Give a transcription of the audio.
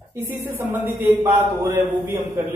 इसी से संबंधित एक बात और है, वो भी हम कर।